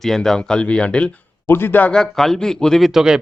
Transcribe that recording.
25ஆம் கல்வியாண்டில் புதிதாக கல்வி உதவித்தொகை.